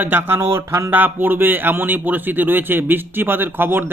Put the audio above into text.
জাঁকানো ঠান্ডা পড়বে এমনই পরিস্থিতি রয়েছে। বৃষ্টিপাতের খবর।